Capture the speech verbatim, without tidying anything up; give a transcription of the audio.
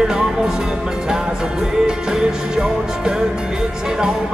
Almost hypnotized. A waitress, short skirt, gets it on.